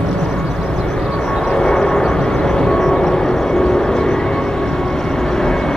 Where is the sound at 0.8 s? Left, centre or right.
Centre.